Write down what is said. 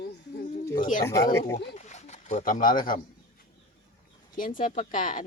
เปิดตำราเลยปู่ เปิดตำราเลยครับ เขียนใส่ปากกา